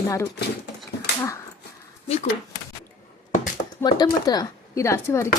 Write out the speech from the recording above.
ఉన్నారు. మీకు మొట్టమొదట ఈ రాశి వారికి.